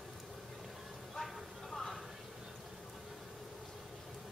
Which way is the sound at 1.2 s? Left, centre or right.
Left.